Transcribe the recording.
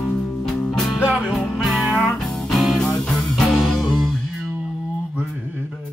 Love you, man. I just love you, baby.